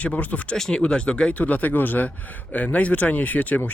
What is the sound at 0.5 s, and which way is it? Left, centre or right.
Speech, centre.